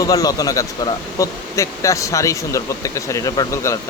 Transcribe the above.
Over লতনা কাজ করা। প্রত্যেকটা শাড়ি সুন্দর, প্রত্যেকটা শাড়ি। এটা পার্পল কালারটা।